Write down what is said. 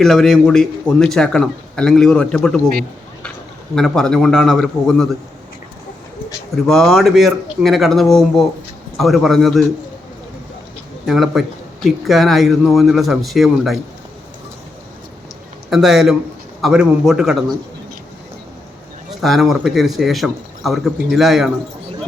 ഉള്ളവരെയും കൂടി ഒന്നിച്ചാക്കണം, അല്ലെങ്കിൽ ഇവർ ഒറ്റപ്പെട്ടു പോകും. അങ്ങനെ പറഞ്ഞുകൊണ്ടാണ് അവർ പോകുന്നത്. ഒരുപാട് പേർ ഇങ്ങനെ കടന്നു പോകുമ്പോൾ അവർ പറഞ്ഞത് ഞങ്ങളെ പറ്റിക്കാനായിരുന്നു എന്നുള്ള സംശയമുണ്ടായി. എന്തായാലും അവർ മുമ്പോട്ട് കടന്ന് സ്ഥാനമുറപ്പിച്ചതിന് ശേഷം അവർക്ക് പിന്നിലായാണ്.